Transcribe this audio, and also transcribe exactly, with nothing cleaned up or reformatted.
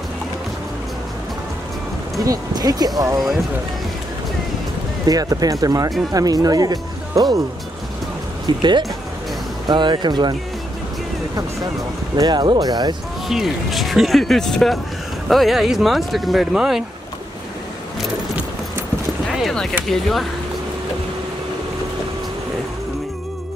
You didn't take it all away, but... You got the Panther Martin. I mean, no, you're good. Oh, he bit? Oh, there comes one. Here comes several. Yeah, little guys. Huge. Huge trout. Oh yeah, he's monster compared to mine. Acting like a huge one. Okay, let me...